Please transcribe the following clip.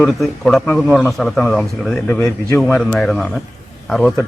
കൊടപ്പനക്കുന്ന് പറയുന്ന സ്ഥലത്താണ് താമസിക്കുന്നത്. എന്റെ പേര് വിജയകുമാരൻ നായർ എന്നാണ്. 68